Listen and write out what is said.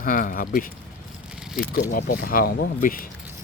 Ha, habih. Ikut berapo pahong pun habih.